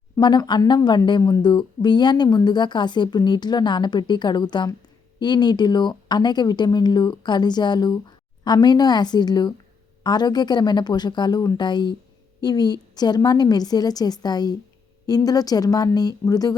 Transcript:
మనం అన్నం వండే ముందు బియ్యాన్ని ముందుగా కాసేపు నీటిలో నానబెట్టి కడుగుతాం. ఈ నీటిలో అనేక విటమిన్లు, ఖనిజాలు, అమైనో యాసిడ్లు, ఆరోగ్యకరమైన పోషకాలు ఉంటాయి. ఇవి చర్మాన్ని మెరిసేలా చేస్తాయి. ఇందులో చర్మాన్ని మృదువుగా.